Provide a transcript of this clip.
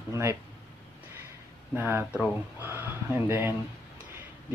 Knife na throw. And then